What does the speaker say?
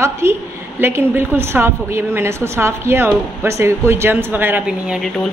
थी लेकिन बिल्कुल साफ़ हो गई। अभी मैंने इसको साफ़ किया और ऊपर से कोई जर्म्स वगैरह भी नहीं है, डेटॉल।